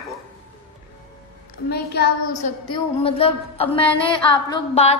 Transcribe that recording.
मैं क्या बोल सकती हूँ, मतलब अब मैंने आप लोग बात।